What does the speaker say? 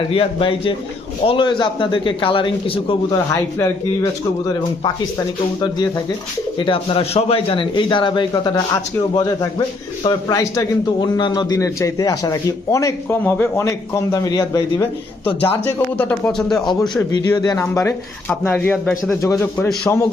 রিয়াদ ভাই যে অলওয়েজ আপনাদেরকে কালারিং কিছু কবুতর, হাই ফ্লায়ার গিরিবাজ কবুতর এবং পাকিস্তানি কবুতর দিয়ে থাকে, এটা আপনারা সবাই জানেন। এই ধারাবাহিকতাটা আজকেও বজায় থাকবে। তবে প্রাইসটা কিন্তু অন্যান্য দিনের চাইতে আশা রাখি অনেক কম হবে, অনেক কম দামে রিয়াদ ভাই দিবে। তো যার যে কবুতরটা পছন্দ হয় অবশ্যই ভিডিও দেওয়া নাম্বারে আপনার রিয়াদ ভাইয়ের সাথে যোগাযোগ করে সমগ্র।